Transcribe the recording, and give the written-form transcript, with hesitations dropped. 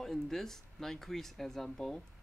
In this Nyquist example,